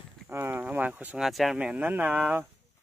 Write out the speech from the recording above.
Ama khosunga chairman na na.